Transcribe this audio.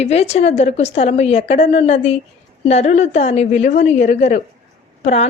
వివేచన దొరుకు స్థలము ఎక్కడనున్నది? నరులు దాని విలువను ఎరుగరు.